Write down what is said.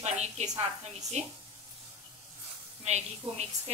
पनीर के साथ हम इसे मैगी को मिक्स।